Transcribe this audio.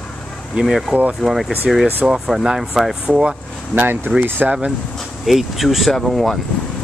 Give me a call if you want to make a serious offer, 954-937-8271.